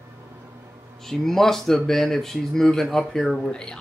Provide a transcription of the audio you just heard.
She must have been if she's moving up here with.